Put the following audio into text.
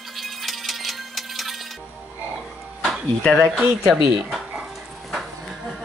いただき、チョビ。